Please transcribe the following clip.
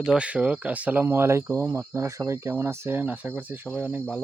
দর্শক, আসসালামু আলাইকুম। আপনারা সবাই কেমন আছেন? আশা করছি সবাই অনেক ভালো।